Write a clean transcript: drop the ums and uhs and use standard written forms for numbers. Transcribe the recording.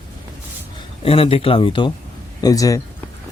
এখানে দেখলামই তো, এই যে।